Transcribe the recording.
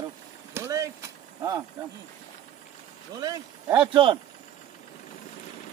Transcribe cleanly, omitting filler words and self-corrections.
Rolling. Rolling. Action.